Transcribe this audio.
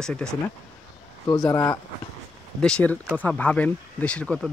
চাইতেছি না। তো যারা দেশের কথা ভাবেন, দেশের কথা।